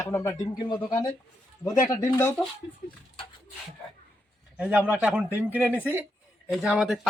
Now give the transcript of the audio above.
এখন আমরা ডিম কিনবো দোকানে। বোধহয় একটা ডিম দাও তো। এই যে আমরা একটা এখন ডিম কিনে নিছি। এই যে আমাদের।